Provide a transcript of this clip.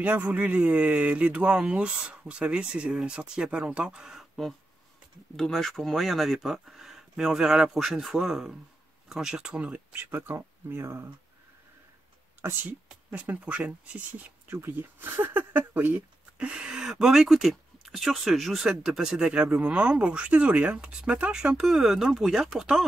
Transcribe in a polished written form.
Bien voulu les doigts en mousse, vous savez, c'est sorti il n'y a pas longtemps. Bon, dommage pour moi, il n'y en avait pas. Mais on verra la prochaine fois quand j'y retournerai. Je sais pas quand, mais... Ah si, la semaine prochaine. Si, si, j'ai oublié. Vous voyez. Bon, bah écoutez, sur ce, je vous souhaite de passer d'agréables moments. Bon, je suis désolée, hein. Ce matin, je suis un peu dans le brouillard. Pourtant,